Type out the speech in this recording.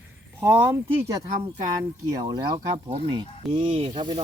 พร้อมที่จะทำการเกี่ยวแล้วครับผมนี่ครับพี่น้อง